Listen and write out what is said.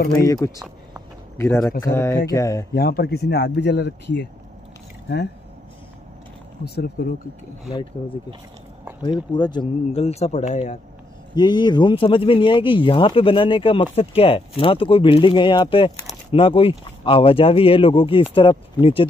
नहीं, ये कुछ गिरा रखा है, क्या है? यहाँ पर किसी ने आग भी जला रखी है, हैं? उस तरफ करो, लाइट करो, देखिए भाई तो पूरा जंगल सा पड़ा है यार। ये रूम समझ में नहीं आया कि यहाँ पे बनाने का मकसद क्या है। ना तो कोई बिल्डिंग है यहाँ पे, ना कोई आवाजाही है लोगों की इस तरफ। नीचे।